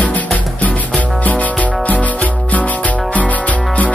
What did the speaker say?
(no speech)